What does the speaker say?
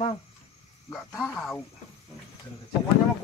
Mang? Nggak tahu. Pokoknya mah.